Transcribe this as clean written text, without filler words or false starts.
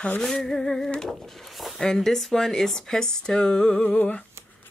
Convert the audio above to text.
Color. And this one is Pesto.